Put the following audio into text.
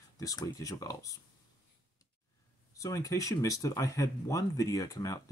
This week is your goals. So in case you missed it, I had one video come out.